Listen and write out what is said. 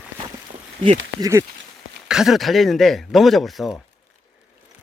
이게 이렇게 가스로 달려 있는데 넘어져 버렸어.